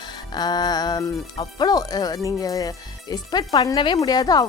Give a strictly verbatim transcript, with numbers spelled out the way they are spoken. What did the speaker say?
ஆம், அவ்வளோ நீங்கள் எக்ஸ்பெக்ட் பண்ணவே முடியாது.